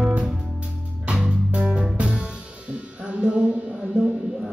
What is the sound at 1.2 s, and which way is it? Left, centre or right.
Music, right.